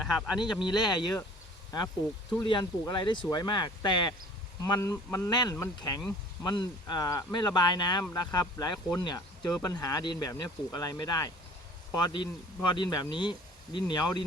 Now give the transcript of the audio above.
นะครับ อันนี้จะมีแร่เยอะนะปลูกทุเรียนปลูกอะไรได้สวยมาก แต่มันแน่นมันแข็งมัน ไม่ระบายน้ำนะครับ หลายคนเนี่ยเจอปัญหาดินแบบนี้ปลูกอะไรไม่ได้ พอดินแบบนี้ดินเหนียวดิน